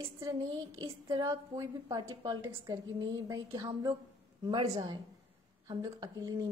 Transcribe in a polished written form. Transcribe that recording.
इस तरह नहीं, इस तरह कोई भी पार्टी पॉलिटिक्स करके नहीं भाई कि हम लोग मर जाएं, हम लोग अकेले नहीं।